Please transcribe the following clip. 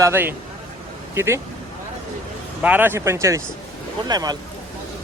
दादा, हे किती? 1245. कुठला आहे माल?